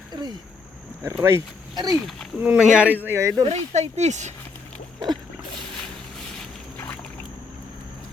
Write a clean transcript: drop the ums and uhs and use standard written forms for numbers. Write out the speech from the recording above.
Aray! Aray. Aray! Anong nangyari sa iyo, idol? Aray, titis!